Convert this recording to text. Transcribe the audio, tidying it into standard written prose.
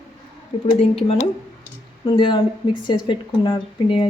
ఇప్పుడు దీనికి మనం ముందుగా మిక్స్ చేసి పెట్టుకున్న పిండిని.